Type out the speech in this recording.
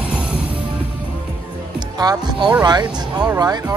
Up, all right, all right, all